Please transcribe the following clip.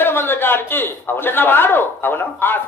మంది గారికి అవును. చిన్నవాడు. అవును. ఆ.